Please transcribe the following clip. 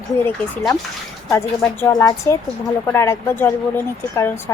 ধুয়ে রেখেছিলাম। তো আজকে আবার জল আছে, তো ভালো করে আর একবার জল বলে নিচ্ছি, কারণ।